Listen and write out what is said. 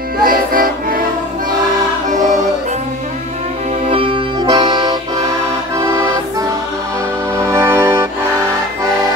De son pouvoir maudit. Oui, par ton sang.